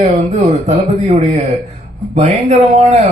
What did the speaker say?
வந்து ஒரு தளபதியுடைய பயங்கரமான.